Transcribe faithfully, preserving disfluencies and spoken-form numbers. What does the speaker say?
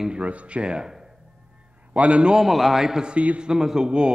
Dangerous chair. While a normal eye perceives them as a wall.